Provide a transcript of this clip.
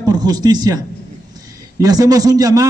Por justicia. Y hacemos un llamado.